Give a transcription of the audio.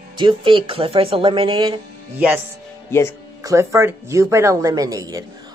Do you think Clifford's eliminated? Yes, yes, Clifford, you've been eliminated.